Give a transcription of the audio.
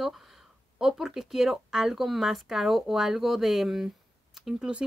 O porque quiero algo más caro o algo de inclusive.